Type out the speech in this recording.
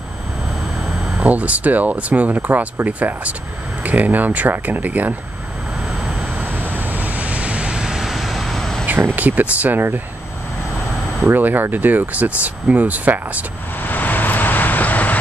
Hold it still, it's moving across pretty fast. Okay, now I'm tracking it again. Trying to keep it centered. Really hard to do because it moves fast.